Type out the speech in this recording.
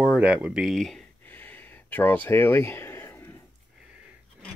That would be Charles Haley.